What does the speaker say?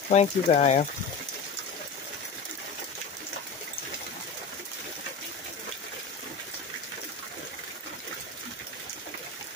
Thank you, bye.